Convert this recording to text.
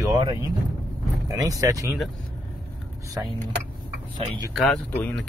Horas ainda, não é nem 7 ainda. Saí de casa, tô indo aqui.